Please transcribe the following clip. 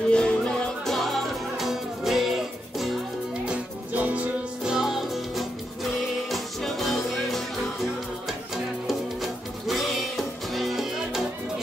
You will come, ring, don't you stop, ring, sugar. Ring.